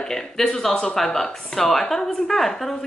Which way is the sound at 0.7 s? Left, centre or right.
Centre.